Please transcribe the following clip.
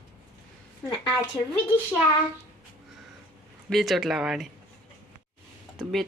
અને આ છે વિદિશા. બે ચોટલા વાળી. તો બે.